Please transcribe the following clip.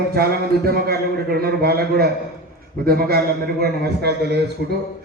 చాలా మంది ఉద్యమకారులు కూడా ఇక్కడ ఉన్నారు. వాళ్ళకు కూడా ఉద్యమకారులందరికీ కూడా నమస్కారాలు తెలియజేసుకుంటూ.